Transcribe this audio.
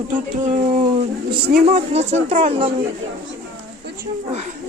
Тут снимать на центральном.